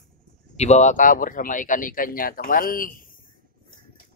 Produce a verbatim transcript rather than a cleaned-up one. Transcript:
Dibawa kabur sama ikan-ikannya teman.